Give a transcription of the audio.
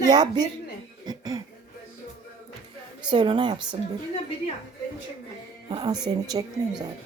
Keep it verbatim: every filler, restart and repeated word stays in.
Yap bir. Söyle ona yapsın bir. Yine bir yap. Beni çekme. Aa, seni çekmiyorum zaten.